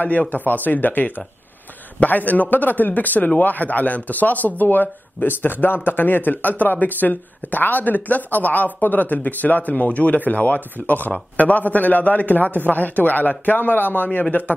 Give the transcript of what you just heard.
عالية وتفاصيل دقيقة، بحيث أنه قدرة البكسل الواحد على امتصاص الضوء باستخدام تقنية ال Ultra Pixel تعادل 3 أضعاف قدرة البكسلات الموجودة في الهواتف الأخرى. إضافة إلى ذلك الهاتف راح يحتوي على كاميرا أمامية بدقة.